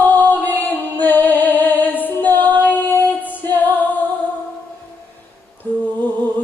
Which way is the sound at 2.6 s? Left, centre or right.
Left.